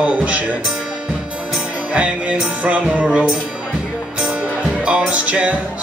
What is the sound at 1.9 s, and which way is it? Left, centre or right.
Music, right.